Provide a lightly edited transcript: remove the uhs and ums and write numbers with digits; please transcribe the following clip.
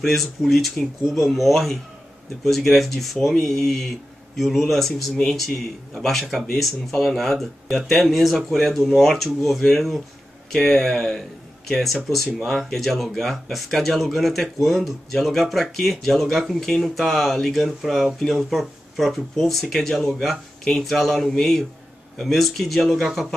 Preso político em Cuba morre depois de greve de fome e o Lula simplesmente abaixa a cabeça, não fala nada. E até mesmo a Coreia do Norte, o governo quer se aproximar, quer dialogar. Vai ficar dialogando até quando? Dialogar pra quê? Dialogar com quem não tá ligando pra opinião do próprio povo, você quer dialogar, quer entrar lá no meio. É o mesmo que dialogar com a